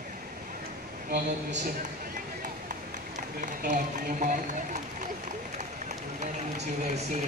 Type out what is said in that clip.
യോഗാധ്യക്ഷൻ പ്രിയപ്പെട്ട PMR, ഉദ്ഘാടനം ചെയ്ത SI.